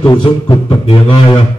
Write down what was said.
Tur chuan kut pahnih a ngai a.